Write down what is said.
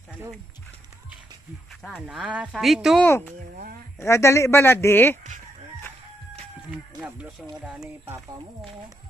Sana. Sana. Dito. Ah, dali balade. Inablos yung ni papa mo.